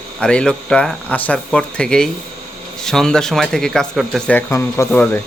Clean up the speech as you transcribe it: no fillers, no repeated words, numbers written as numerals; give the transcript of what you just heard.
আর এই লোকটা আসার পর থেকেই সন্ধ্যার সময় থেকে কাজ করতেছে। এখন কত বাজে?